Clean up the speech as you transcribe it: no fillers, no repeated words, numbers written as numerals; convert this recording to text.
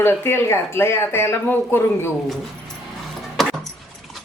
थोडं तेल घातलंय, आता याला मऊ करून घेऊ.